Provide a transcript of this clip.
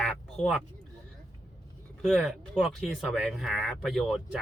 ากพวก เพื่อพวกที่แสวงหาประโยชน์จ